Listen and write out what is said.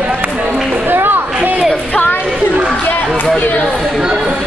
It is time to get killed.